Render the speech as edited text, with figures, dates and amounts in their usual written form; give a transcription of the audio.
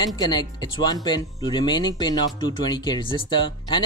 And connect its one pin to remaining pin of 220k resistor and